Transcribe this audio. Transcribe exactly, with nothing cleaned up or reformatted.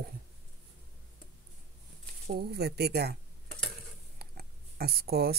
Forro, vai pegar as costas.